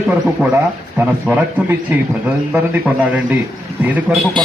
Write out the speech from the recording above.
కొరకు కూడా తన స్వరక్తం ఇచ్చి ప్రజలందరినీ కొన్నాడండి. దేని కొరకు?